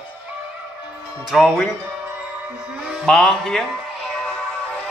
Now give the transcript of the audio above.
Drawing bar here.